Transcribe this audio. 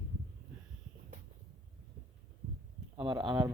আমার আনার।